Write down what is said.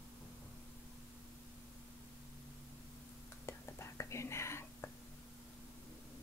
Down the back of your neck.